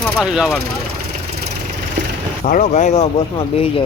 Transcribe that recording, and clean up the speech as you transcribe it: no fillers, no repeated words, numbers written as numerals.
પાછું જવાનું છે. હાલો ભાઈ, તો બસમાં બેસી જાય.